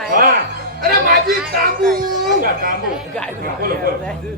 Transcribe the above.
हा. अरे माझी तांबू. अच्छा, तांबू. हा, बोलो बोलो.